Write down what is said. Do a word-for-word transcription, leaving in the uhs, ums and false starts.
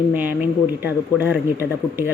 മേമയും കൂടിയിട്ട് അത് കൂടെ ഇറങ്ങിയിട്ടതാ കുട്ടികൾ.